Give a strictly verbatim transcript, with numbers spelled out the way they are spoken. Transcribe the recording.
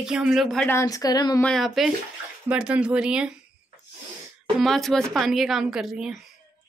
देखिए हम लोग बाहर डांस कर रहे हैं, मम्मा यहाँ पे बर्तन धो रही हैं, मम्मा सुबह से पानी के काम कर रही हैं।